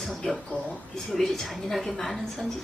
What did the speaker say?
섬겼고 이세벨이 잔인하게 많은 선지자.